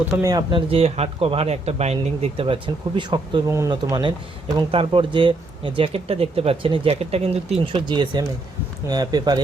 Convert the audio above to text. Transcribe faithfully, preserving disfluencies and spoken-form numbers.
প্রথমে আপনার যে হার্ড কভার একটা বাইন্ডিং দেখতে পাচ্ছেন, খুবই শক্ত এবং উন্নত মানের। এবং তারপর যে জ্যাকেটটা দেখতে পাচ্ছেন, এই জ্যাকেটটা কিন্তু তিনশো জিএসএম পেপারে।